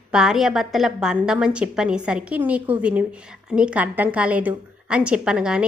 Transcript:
భార్యాభర్తల బంధం అని చెప్పనేసరికి నీకు అర్థం కాలేదు అని చెప్పనగానే.